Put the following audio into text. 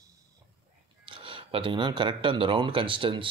பார்த்தீங்கன்னா கரெக்டாக அந்த ரவுண்ட் கன்சிஸ்டன்சி.